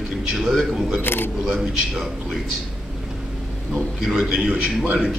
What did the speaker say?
Человеком, у которого была мечта плыть. Ну, герой-то не очень маленький.